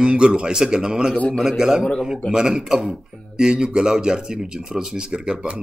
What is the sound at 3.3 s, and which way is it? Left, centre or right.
Speech, right.